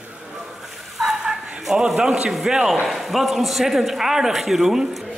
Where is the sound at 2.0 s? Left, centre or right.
Centre.